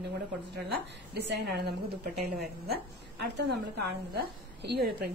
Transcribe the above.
കൂടെ കൊടുത്തിട്ടുള്ള ഡിസൈനാണ് നമുക്ക് ദുപ്പട്ടയിൽ വരുന്നത്. അടുത്ത നമ്മൾ കാണുന്നത് ഈ ഒരു പ്രിന്റ്.